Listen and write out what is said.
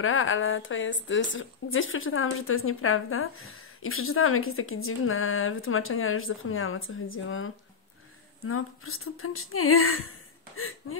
Ale to jest... Gdzieś przeczytałam, że to jest nieprawda i przeczytałam jakieś takie dziwne wytłumaczenia, ale już zapomniałam, o co chodziło. No, po prostu pęcznieje. Nie.